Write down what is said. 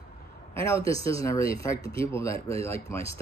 I know this doesn't really affect the people that really like my stuff.